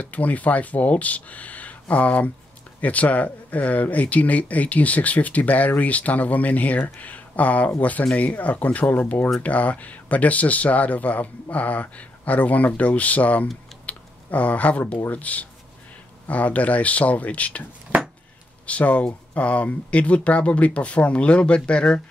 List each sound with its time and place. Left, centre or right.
0.0 s speech: left
18.7 s speech: left